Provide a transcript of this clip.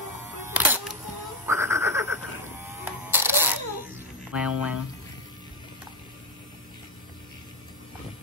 Wow wow.